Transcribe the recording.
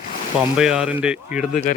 പമ്പയാറിന്റെ ഇടത്.